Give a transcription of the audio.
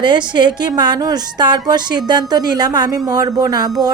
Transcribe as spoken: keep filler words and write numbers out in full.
সে কি মানুষ? তারপর সিদ্ধান্ত নিলাম আমি মরবো না।